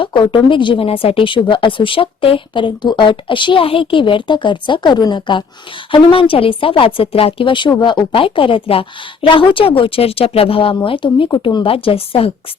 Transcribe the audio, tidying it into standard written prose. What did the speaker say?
कौटुंबिक जीवनासाठी शुभ असू शकते, परंतु अट अशी आहे की व्यर्थ खर्च करू नका. हनुमान चालिसा वाचत राहा किंवा शुभ उपाय करत राहा. राहूच्या गोचरच्या प्रभावामुळे तुम्ही कुटुंबात जास्त.